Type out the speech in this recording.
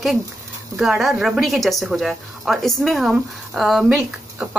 के गाढ़ा रबड़ी के जैसे हो जाए। और इसमें हम मिल्क।